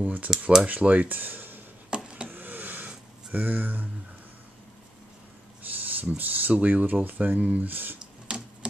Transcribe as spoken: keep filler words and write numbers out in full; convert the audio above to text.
It's a flashlight. Uh, some silly little things.